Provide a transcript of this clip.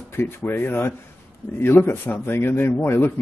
Pitch where, you know, you look at something and then while you're looking